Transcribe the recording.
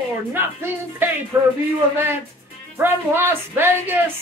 or Nothing pay-per-view event from Las Vegas.